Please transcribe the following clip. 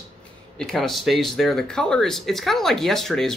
It kind of stays there. The color is, it's kind of like yesterday's.